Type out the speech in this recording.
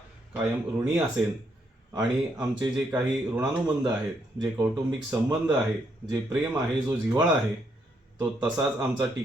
कायम ऋणी असेन. आणि आमचे जे काही ऋणानुबंध आहेत, जे कौटुंबिक संबंध आहे, जे प्रेम आहे, जो जिव्हाळा आहे, तो तसाच आमचा.